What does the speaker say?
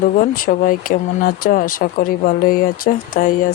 বন্ধুগণ, সবাই কেমন আছো? আশা করি ভালোই আছো। তাই।